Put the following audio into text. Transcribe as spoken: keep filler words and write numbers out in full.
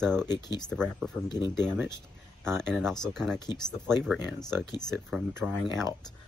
So it keeps the wrapper from getting damaged, uh, and it also kinda keeps the flavor in, so it keeps it from drying out.